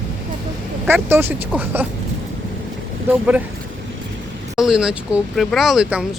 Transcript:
Картошечку. Добре. Ялиночку прибрали, там.